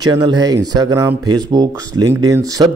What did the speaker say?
Channel है, Instagram, Facebook, LinkedIn सब।